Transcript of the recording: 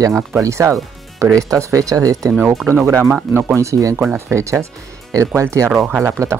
Han actualizado, pero estas fechas de este nuevo cronograma no coinciden con las fechas el cual te arroja la plataforma.